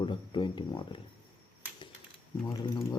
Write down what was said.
Product 20 model, model number.